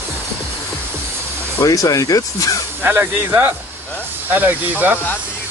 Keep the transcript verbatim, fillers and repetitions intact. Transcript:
What are you saying? You good? Hello, geezer. Hello, geezer.